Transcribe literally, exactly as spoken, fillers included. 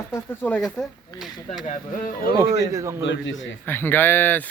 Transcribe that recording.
আস্তে আস্তে চলে গেছে। গায়ে।